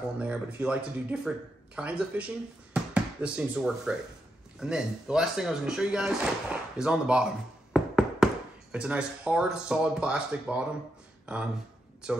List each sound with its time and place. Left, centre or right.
0.2 s speech: centre
2.7 s music: centre
4.6 s speech: centre
7.7 s knock: centre
8.7 s speech: centre
12.0 s speech: centre